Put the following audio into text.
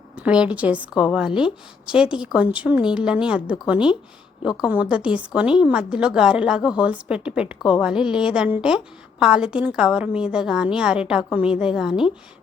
వేడి చేసుకోవాలి. చేతికి కొంచెం నీళ్ళని అద్దుకొని ఒక ముద్ద తీసుకొని మధ్యలో గారెలాగా హోల్స్ పెట్టి పెట్టుకోవాలి. లేదంటే పాలిథిన్ కవర్ మీద కానీ అరిటాకు మీద కానీ.